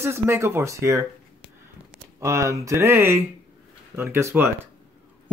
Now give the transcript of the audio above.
This is Megaforce here. And today, and guess what?